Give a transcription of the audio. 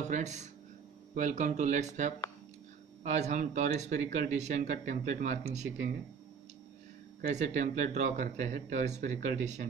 Friends, welcome to let's fab. आज हम टॉरिस्फेरिकल decision का टेम्पलेट मार्किंग सीखेंगे, कैसे टेम्पलेट ड्रॉ करते हैं टॉरिस्फेरिकल डिसीजन।